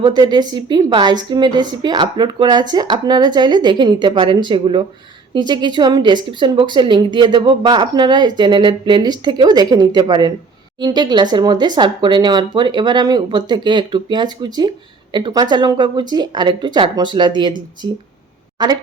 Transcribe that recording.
শরবতের রেসিপি বা আইসক্রিমের রেসিপি আপলোড করা আছে, আপনারা চাইলে দেখে নিতে পারেন সেগুলো। নিচে কিছু আমি ডেসক্রিপশন বক্সে লিঙ্ক দিয়ে দেবো, বা আপনারা চ্যানেলের প্লেলিস্ট থেকেও দেখে নিতে পারেন। তিনটে গ্লাসের মধ্যে সার্ভ করে নেওয়ার পর এবার আমি উপর থেকে একটু পেঁয়াজ কুচি, একটু কাঁচা লঙ্কা কুচি আর একটু চাট মশলা দিয়ে দিচ্ছি। আরেকটু।